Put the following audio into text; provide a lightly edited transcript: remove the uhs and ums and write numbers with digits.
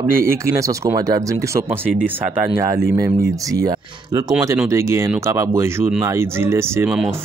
Bliye ekri nan espas kòmantè a, di m kisa w panse de sa Tania li menm li di a. Lòt kòmantè nou te genyen, nou kapab wè Jona, li di lè se manman.